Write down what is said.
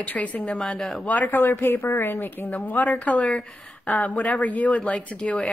Tracing them onto watercolor paper and making them watercolor, whatever you would like to do.